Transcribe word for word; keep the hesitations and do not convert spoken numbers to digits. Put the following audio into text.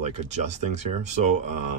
Like adjust things here. So, um,